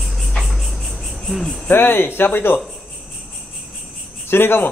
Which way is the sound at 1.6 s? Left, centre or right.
Left.